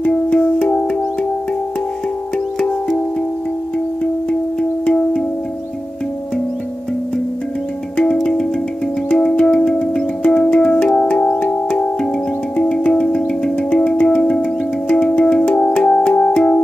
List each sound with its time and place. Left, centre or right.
0.1 s music: centre
4.0 s music: centre
8.0 s music: centre
12.5 s music: centre